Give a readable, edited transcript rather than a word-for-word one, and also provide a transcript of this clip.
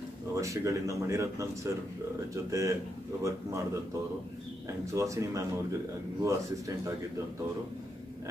ವರ್ಷಗಳಿಂದ ಮಣಿರತ್ನಂ ಸರ್ ಜೊತೆ work ಮಾಡಿದಂಥವ್ರು and Suhasini ma'am ಅವ್ರಿಗೂ ಅಸಿಸ್ಟೆಂಟ್ ಆಗಿದ್ದಂಥವ್ರು.